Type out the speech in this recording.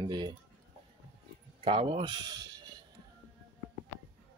The car wash.